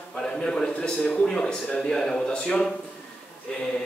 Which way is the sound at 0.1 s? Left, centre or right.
Centre.